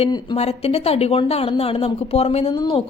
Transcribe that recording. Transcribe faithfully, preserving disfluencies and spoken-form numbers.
മരത്തിന്റെ തടി കൊണ്ടാണെന്നാണ് നമുക്ക് പുറമേ നിന്ന് നോക്കുമ്പോൾ.